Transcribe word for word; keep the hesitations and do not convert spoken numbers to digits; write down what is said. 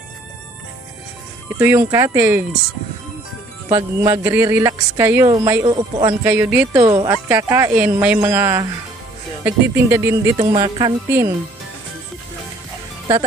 Ito yung cottage. Pag magre-relax kayo, may uupuan kayo dito at kakain, may mga nagtitinda din ditong mga kantin. Tata.